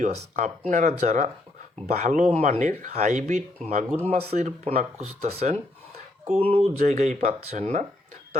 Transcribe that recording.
আপনারা যারা ভালো মানের হাইব্রিড মাগুর মাছের পোনা খুঁজতেছেন, কোনো জায়গায় পাচ্ছেন না।